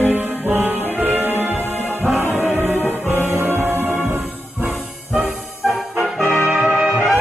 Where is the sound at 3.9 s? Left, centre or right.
Right.